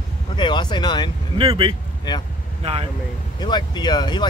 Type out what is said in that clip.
Okay, well I say 9. Newbie. Yeah. 9. I mean, he liked the.